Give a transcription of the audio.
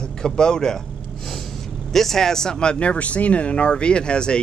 Kubota. This has something I've never seen in an RV. It has a